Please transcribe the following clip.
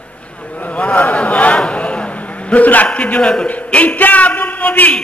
রাসূল আশ্চর্য হয়ে এইটা আদম নবী।